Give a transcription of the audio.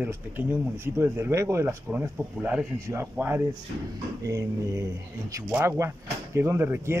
De los pequeños municipios, desde luego de las colonias populares en Ciudad Juárez, en Chihuahua, que es donde requiere.